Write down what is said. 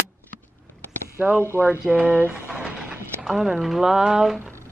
So gorgeous. I'm in love.